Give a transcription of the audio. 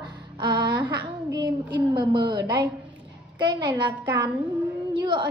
Hãng ghim in MM ở đây. Cây này là cán nhựa.